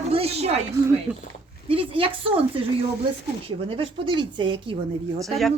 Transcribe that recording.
Блищать. Дивіться, як сонце ж у його блискучі вони. Ви ж подивіться, які вони в його. Це як